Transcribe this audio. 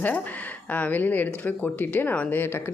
வெளியில் எடுத்துகிட்டு போய் கொட்டிட்டு நான் வந்து டக்குன்னு.